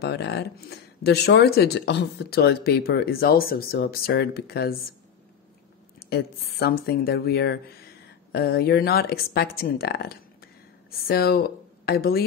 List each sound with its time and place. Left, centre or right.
0.0 s speech: left
5.9 s speech: left